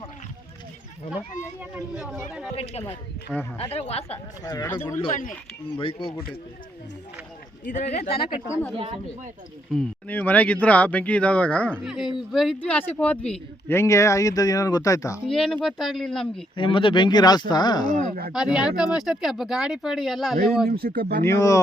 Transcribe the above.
ಹಾಂ ಹಾಂ. ಅದ್ರ ವಾಸ ಅದು ಹುಲ್ಬಣ್ವೆ. ಬೈಕ್ ಹೋಗ್ಬಿಟ್ಟೈತಿ. ಇದ್ರಾಗ ದನ ಕಟ್ಕೊಂಡ್. ನೀವು ಮನೆಗಿದ್ರ ಬೆಂಕಿ ಇದಾದಾಗ? ಇದ್ವಿ, ಆಸೆಗೆ ಹೋದ್ವಿ. ಹೆಂಗೆ ಆಗಿದ್ದದು ಏನಾದ್ರು ಗೊತ್ತಾಯ್ತಾ? ಏನು ಗೊತ್ತಾಗ್ಲಿಲ್ಲ ನಮ್ಗೆ. ಮತ್ತೆ ಬೆಂಕಿ ರಾಸ್ತಾ? ಅದು ಎಳ್ಕೊಂಬಷ್ಟೊತ್ತಿಗೆ ಗಾಡಿ ಪಾಡಿ ಎಲ್ಲ ಅಲ್ಲೇ ಹೋದ್ವಿ. ನೀವು.